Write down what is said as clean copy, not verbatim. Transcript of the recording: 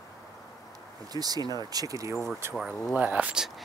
I do see another chickadee over to our left.